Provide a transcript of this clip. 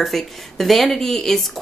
Perfect. The vanity is